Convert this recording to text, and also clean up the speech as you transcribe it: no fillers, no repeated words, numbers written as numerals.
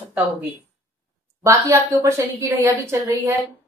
होगी। बाकी आपके ऊपर शनि की ढैया भी चल रही है।